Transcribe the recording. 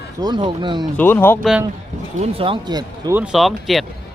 061 061 027 027